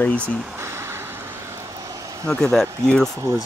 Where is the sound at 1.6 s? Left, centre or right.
Right.